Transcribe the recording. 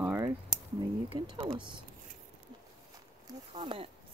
are, maybe you can tell us in the comments.